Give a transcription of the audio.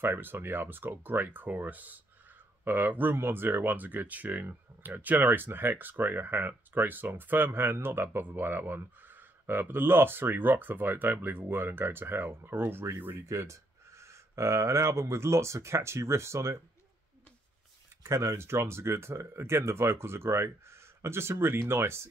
Favourites on the album. It's got a great chorus. Room 101's a good tune. Generation Hex, great song. Firm Hand, not that bothered by that one. But the last three, Rock the Vote, Don't Believe a Word and Go to Hell, are all really, really good. An album with lots of catchy riffs on it. Ken Owens' drums are good. Again, the vocals are great. And just some really nice,